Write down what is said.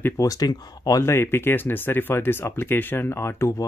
Be posting all the APKs necessary for this application to